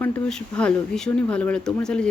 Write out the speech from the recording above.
দোকানটা বেশ ভালো, ভীষণই ভালো। তোমরা চাইলে।